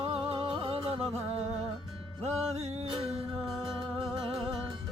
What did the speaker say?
La la la la la.